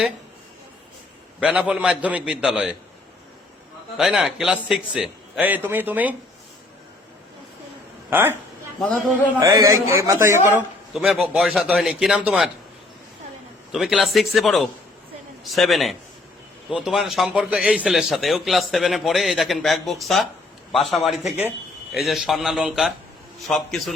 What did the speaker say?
বেনাপোল মাধ্যমিক বিদ্যালয়ে, তাই না? ক্লাস 6-এ। এই তুমি তুমি হ্যাঁ, এই এই এই মাথায় ইয়ে করো, তোমার বয়স এত হয়নি। কি নাম তোমার? তুমি ক্লাস 6-এ পড়ো? 7-এ। তো তোমার সম্পর্ক এই ছেলের সাথে, ও ক্লাস 7-এ পড়ে। এই দেখেন ব্যাগ বক্সা বাসা বাড়ি থেকে, এই যে স্বর্ণালঙ্কার সবকিছু।